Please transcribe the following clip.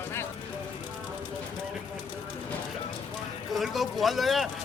เขินเขาขวนเลยอะ